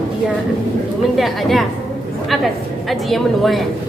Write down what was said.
Iya, domin da a da aka ajiye min waya.